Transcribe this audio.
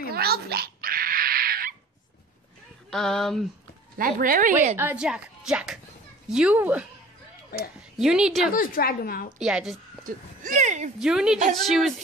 Librarian. Wait, Jack, you need to. I'll just drag him out. Yeah, just. You need to choose.